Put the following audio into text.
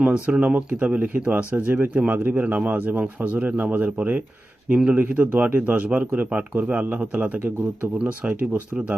মনসুর নামক কিতাবে লিখিত আছে, যে ব্যক্তি মাগরিবের নামাজ এবং ফজরের নামাজের পরে নিম্নলিখিত দোয়াটি 10 বার করে পাঠ করবে, আল্লাহ তাআলা তাকে গুরুত্বপূর্ণ 6টি বস্তুর দান।